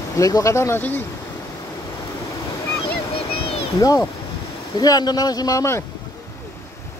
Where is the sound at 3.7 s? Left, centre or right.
Left.